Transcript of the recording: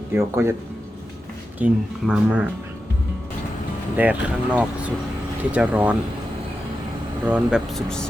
เดี๋ยวก็จะกินมาม่า แดดข้างนอกสุดที่จะร้อน ร้อนแบบสุดๆ